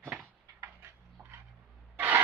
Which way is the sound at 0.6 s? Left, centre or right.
Right.